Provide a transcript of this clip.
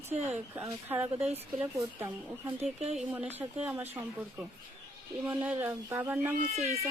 খাড়াগোদা স্কুলে পড়তাম, ওখান থেকে ইমনের সাথে আমার সম্পর্ক। ইমনের বাবার নাম হচ্ছে ঈসা।